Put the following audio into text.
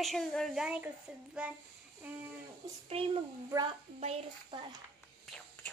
Special organic spray mag virus pa.